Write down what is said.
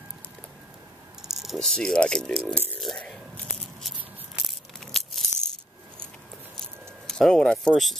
Let's see what I can do here. I know when I first